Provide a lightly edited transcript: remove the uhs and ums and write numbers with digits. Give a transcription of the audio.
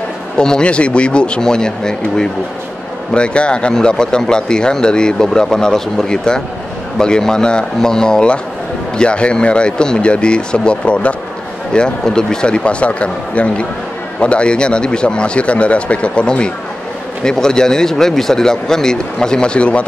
Umumnya sih ibu-ibu semuanya, nih, ibu-ibu. Mereka akan mendapatkan pelatihan dari beberapa narasumber kita, bagaimana mengolah jahe merah itu menjadi sebuah produk ya untuk bisa dipasarkan, yang pada akhirnya nanti bisa menghasilkan dari aspek ekonomi. Ini pekerjaan ini sebenarnya bisa dilakukan di masing-masing rumah.